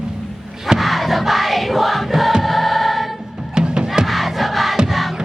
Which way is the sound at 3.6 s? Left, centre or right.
Right.